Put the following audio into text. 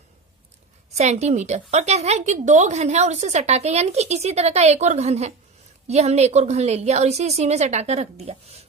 Centimetre. और कह रहा है कि दो घन है और इसे सटा के, यानी कि इसी तरह का एक और घन है, ये हमने एक और घन ले लिया और इसे इसी में सटा कर रख दिया।